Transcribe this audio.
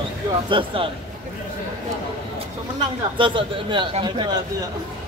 Jasan. So menang ya. Jasan ini ya. Mati ya.